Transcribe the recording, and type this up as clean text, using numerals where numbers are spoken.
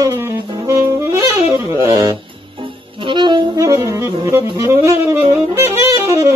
(no speech)